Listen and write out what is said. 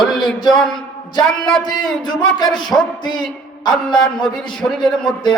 40 জন জান্নাতি যুবকের শক্তি আল্লাহ নবীর শরীরের মধ্যে।